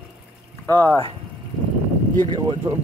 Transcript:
You